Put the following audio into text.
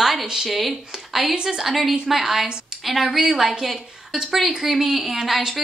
Lightest shade. I use this underneath my eyes and I really like it. It's pretty creamy and I just really